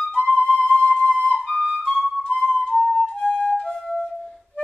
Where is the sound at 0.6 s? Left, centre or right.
Left.